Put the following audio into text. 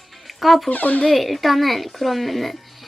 까볼 건데 일단은 그러면은.